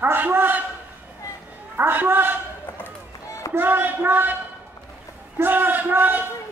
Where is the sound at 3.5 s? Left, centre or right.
Right.